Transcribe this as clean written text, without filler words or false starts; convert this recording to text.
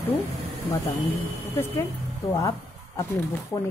2 बताऊंगी। Okay student, तो आप अपने बुक को।